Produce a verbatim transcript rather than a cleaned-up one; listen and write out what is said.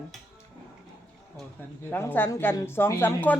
พอกันคือ สังสรรค์กันสองสามคน